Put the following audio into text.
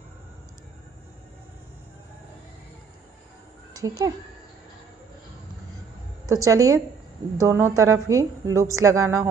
ठीक है, तो चलिए दोनों तरफ ही लूप्स लगाना।